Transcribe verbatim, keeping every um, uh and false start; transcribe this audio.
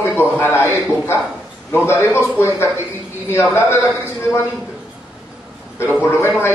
A la época, nos daremos cuenta que, y, y ni hablar de la crisis de Baninter, pero por lo menos ahí.